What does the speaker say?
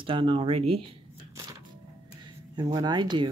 Done already. And what I do